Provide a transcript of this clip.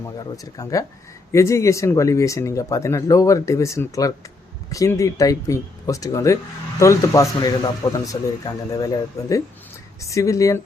அறிவிச்சிருக்காங்க. Education qualification நீங்கள் பார்த்தீங்கன்னா lower division clerk Hindi typing போஸ்ட்டுக்கு வந்து 12th pass பண்ணியிருந்தால் போதும்னு சொல்லியிருக்காங்க. இந்த வேலைவாய்ப்பு வந்து சிவிலியன்.